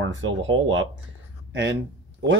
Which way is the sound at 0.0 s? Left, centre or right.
Right.